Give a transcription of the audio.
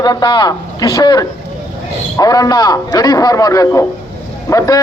ಕಿಶೋರ್ ಅವರನ್ನ ಗಡೀಪಾರ್ ಮಾಡಬೇಕು. ಮತ್ತೆ.